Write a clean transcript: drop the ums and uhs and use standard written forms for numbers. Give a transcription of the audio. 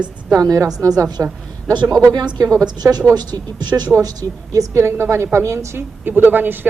Dany raz na zawsze. Naszym obowiązkiem wobec przeszłości i przyszłości jest pielęgnowanie pamięci i budowanie świata.